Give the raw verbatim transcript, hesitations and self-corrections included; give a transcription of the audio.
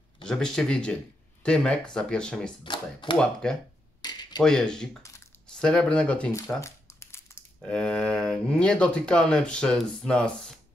Żebyście wiedzieli, Tymek za pierwsze miejsce dostaje pułapkę, pojeździk, srebrnego Tingta, e, niedotykany przez nas.